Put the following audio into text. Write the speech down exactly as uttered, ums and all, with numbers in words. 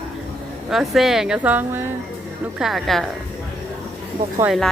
ว่าแซงก็ซองมือลูกค้าก็ บ่ค่อยหลาย.